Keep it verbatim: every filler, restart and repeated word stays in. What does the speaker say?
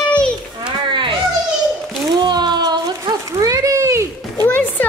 All right. Whoa, look how pretty. We're so